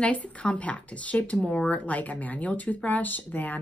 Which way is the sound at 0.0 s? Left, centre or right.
Centre.